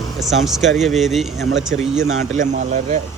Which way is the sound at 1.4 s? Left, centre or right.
Right.